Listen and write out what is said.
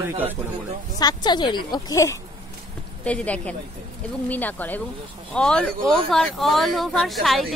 কাজ করা বলে। সাচ্চা জরি, ওকে। তো এই যে দেখেন, এবং মিনা করা, এবং অল ওভার শাড়িতে।